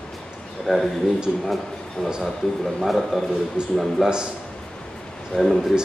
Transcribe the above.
Pada hari ini Jumat tanggal 1 bulan Maret tahun 2019, saya Menteri.